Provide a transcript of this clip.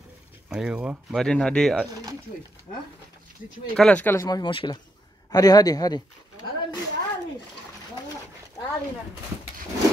أيوه، بعدين هذه خلاص خلاص، ما في مشكلة. هذه هذه هذه. تعال هنا.